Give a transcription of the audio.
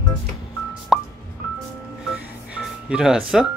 일어났어?